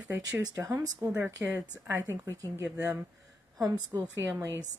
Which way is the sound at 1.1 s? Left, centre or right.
Right.